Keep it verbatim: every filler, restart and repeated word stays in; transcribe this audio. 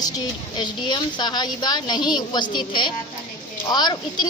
S D M साहिबा नहीं उपस्थित है और इतनी।